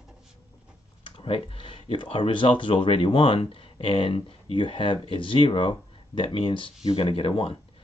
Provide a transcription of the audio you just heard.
Right? If our result is already 1 and you have a 0, that means you're going to get a 1.